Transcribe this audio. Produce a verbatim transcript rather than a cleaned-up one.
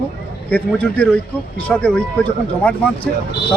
ক্ষেত মজুরদের ঐক্য, কৃষকের ঐক্য যখন জমাট বাঁধছে।